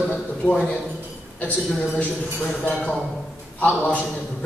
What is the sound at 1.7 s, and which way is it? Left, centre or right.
Speech, left.